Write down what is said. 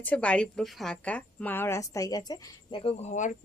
বাড়ি পুরো ফাঁকা, মাও রাস্তায় গেছে। দেখো ঘর।